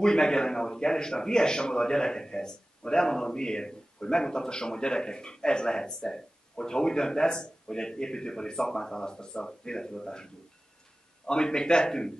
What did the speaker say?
Úgy megjelenni, ahogy kell, és utána vihessem oda a gyerekekhez. Majd elmondom miért, hogy megmutathassam, hogy gyerekek, ez lehetsz te. Hogyha úgy döntesz, hogy egy építőipari szakmát választasz az élethivatásodul. Amit még tettünk,